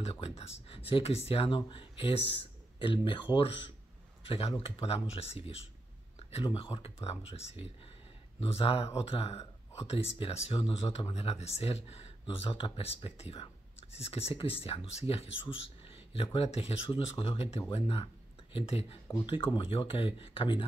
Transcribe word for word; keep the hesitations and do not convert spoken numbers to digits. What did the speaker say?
De cuentas, ser cristiano es el mejor regalo que podamos recibir. Es lo mejor que podamos recibir. Nos da otra, otra inspiración, nos da otra manera de ser, nos da otra perspectiva. Así es que sé cristiano, sigue a Jesús. Y recuérdate, Jesús no escogió gente buena, gente como tú y como yo, que camina.